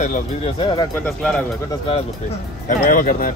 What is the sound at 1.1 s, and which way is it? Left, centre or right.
Speech, centre.